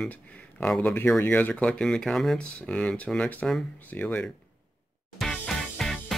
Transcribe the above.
I would love to hear what you guys are collecting in the comments. And until next time, see you later.